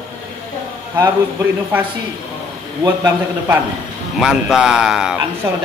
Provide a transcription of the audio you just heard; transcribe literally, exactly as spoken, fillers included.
Harus berinovasi buat bangsa ke depan. Mantap. Ansor.